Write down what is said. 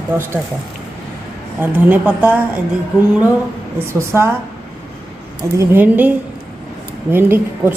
10 টাকা। আর ধনে পাতা, এদিকে কুমড়ো, এই শসা, এদিকে ভেন্ডি, ভেন্ডি।